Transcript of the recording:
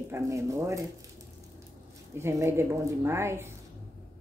Para memória. Esse remédio é bom demais.